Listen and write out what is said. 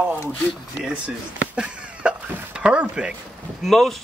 Oh, this is perfect. Most